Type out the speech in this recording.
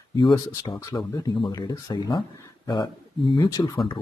US ஸ்டாக்ஸில் வந்து நீங்கள் முதலீடு செய்யலாம். Mutual fund.